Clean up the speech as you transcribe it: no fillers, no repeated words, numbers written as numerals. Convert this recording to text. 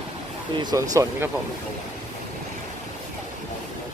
ที่สวนสนครับผม